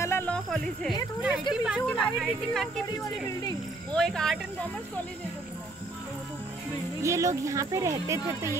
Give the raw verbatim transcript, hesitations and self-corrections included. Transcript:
Law college है। ये थोड़ी इसके पीछे वो लाइट दिख रही है बड़ी वाली बिल्डिंग, वो एक art and commerce college है। ये लोग यहाँ पे रहते थे तो ये।